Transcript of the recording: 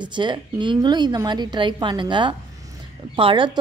நீங்களும் இந்த மாதிரி ட்ரை பண்ணுங்கள். பழத்தோட.